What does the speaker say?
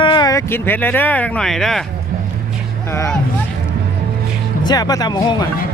อจะกินเผ็ดเลยเด้อจักหน่อยเด้อ แซ่บปะตำบักหุ่งอ่ะ